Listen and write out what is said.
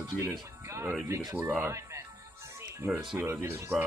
Jesus Christ.